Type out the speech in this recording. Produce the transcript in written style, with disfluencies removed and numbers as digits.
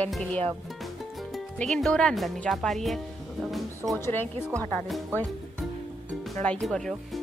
के लिए अब, लेकिन डोरा अंदर नहीं जा पा रही है। तो हम सोच रहे हैं कि इसको हटा दें। ओए लड़ाई क्यों कर रहे हो?